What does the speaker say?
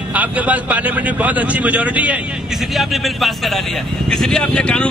आपके पास पार्लियामेंट में बहुत अच्छी मेजोरिटी है, इसलिए आपने बिल पास करा लिया, इसलिए आपने कानून।